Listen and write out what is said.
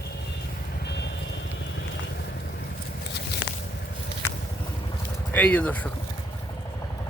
এই যে দর্শক।